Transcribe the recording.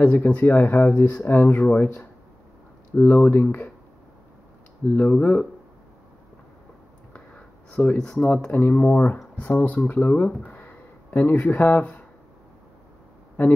As you can see, I have this Android loading logo, so it's not anymore Samsung logo. And if you have any